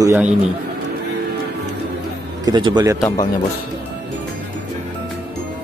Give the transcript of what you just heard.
Yang ini kita coba lihat tampangnya, bos.